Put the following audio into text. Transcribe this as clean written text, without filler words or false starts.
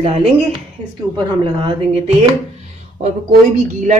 डालेंगे, इसके ऊपर हम लगा देंगे तेल, और कोई भी गीला।